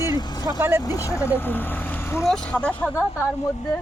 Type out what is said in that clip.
সকালের দৃশ্যটা দেখুন, পুরো সাদা সাদা, তার মধ্যে।